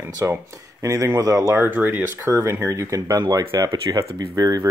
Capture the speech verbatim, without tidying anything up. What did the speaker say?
So anything with a large radius curve in here, you can bend like that, but you have to be very, very